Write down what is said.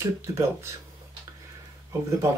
Slip the belt over the bonnet.